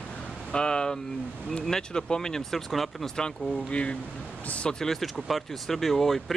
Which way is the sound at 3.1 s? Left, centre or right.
Centre.